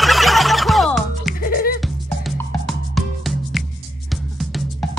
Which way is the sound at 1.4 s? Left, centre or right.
Left.